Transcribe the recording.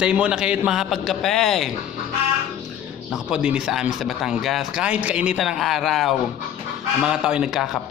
Stay muna kayo at makapagkape. Naku po, din sa amin sa Batangas, kahit kainitan ng araw, ang mga tao ay nagkakape.